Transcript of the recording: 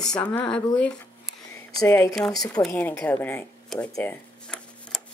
Summer, I believe. So yeah, you can also put hand and carbonite right there.